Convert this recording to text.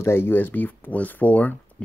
That USB was for.